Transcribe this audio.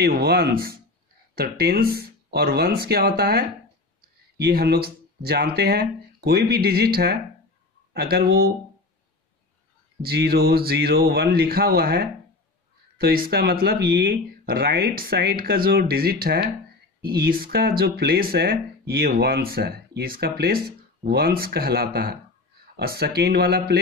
Once. तो tense और once क्या होता है ये हम लोग जानते हैं। कोई भी डिजिट है अगर वो 0 0 1 लिखा हुआ है तो इसका मतलब ये राइट साइड का जो डिजिट है इसका जो प्लेस है ये वंस है, इसका प्लेस वंस कहलाता है। और सेकेंड वाला प्लेस।